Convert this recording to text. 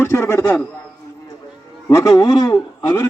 చివర పెడతారు. ఒక ఊరు అభివృద్ధి.